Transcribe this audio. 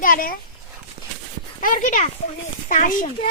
আরে তারপর কিটা?